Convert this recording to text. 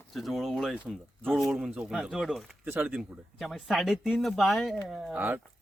जे जोड ओळ आहे समजा, जोड ओळ म्हणतो आपण त्याला. जोडोळ. ते 3.5 फूट आहे. त्याच्यामध्ये 3.5 बाय 8.